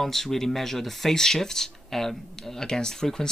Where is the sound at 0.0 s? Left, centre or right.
Centre.